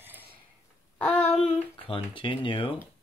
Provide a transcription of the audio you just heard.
Continue.